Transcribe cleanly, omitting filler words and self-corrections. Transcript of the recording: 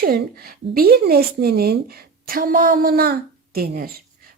Bir nesnenin tamamına denir.